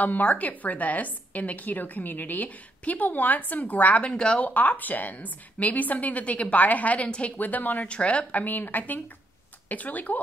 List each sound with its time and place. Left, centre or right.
0.0 s a woman's voice: left
4.5 s a woman's voice: left